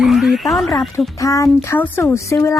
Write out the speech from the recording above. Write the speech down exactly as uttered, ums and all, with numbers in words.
ยินดีต้อนรับทุกท่านเข้าสู่ซิวิ